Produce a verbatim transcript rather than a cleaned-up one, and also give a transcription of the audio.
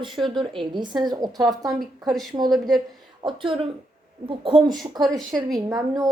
Karışıyordur. Evliyseniz o taraftan bir karışma olabilir. Atıyorum bu komşu karışır, bilmem ne.